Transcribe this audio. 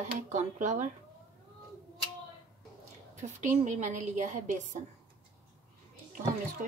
है cornflour, 15 ml मैंने लिया है बेसन। तो हम इसको